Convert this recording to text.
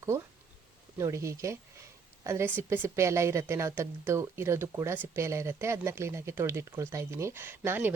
ನೋಡಿ ಹೀಗೆ, ಅಂದರೆ ಸಿಪ್ಪೆ ಸಿಪ್ಪೆ ಎಲ್ಲ ಇರುತ್ತೆ, ನಾವು ತೆಗೆದು ಇರೋದು ಕೂಡ ಸಿಪ್ಪೆ ಎಲ್ಲ ಇರುತ್ತೆ. ಅದನ್ನ ಕ್ಲೀನಾಗಿ ತೊಳೆದಿಟ್ಕೊಳ್ತಾ ಇದ್ದೀನಿ ನಾನು.